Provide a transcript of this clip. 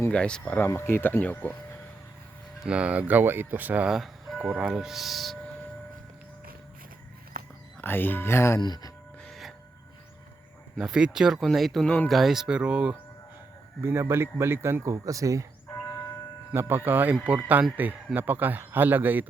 Guys, para makita nyo ko na gawa ito sa corals. Ayan. Na-feature ko na ito noon, guys, pero binabalik-balikan ko kasi napaka-importante, napakahalaga ito.